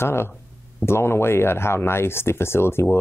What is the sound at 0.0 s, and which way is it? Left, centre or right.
Speech, left.